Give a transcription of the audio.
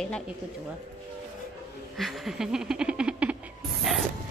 Nó ít của chú.